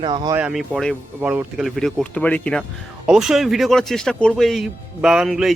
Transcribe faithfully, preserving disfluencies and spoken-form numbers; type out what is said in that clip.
না হয় আমি পরে পরবর্তীকালে ভিডিও করতে পারি কিনা। অবশ্যই আমি ভিডিও করার চেষ্টা করবো এই বাগানগুলো, এই।